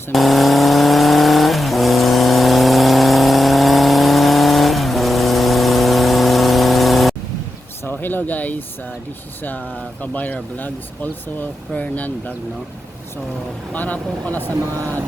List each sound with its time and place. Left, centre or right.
0.1 s vehicle: centre
7.9 s a sound: left
10.0 s speech: left
13.7 s speech: left
14.7 s speech: right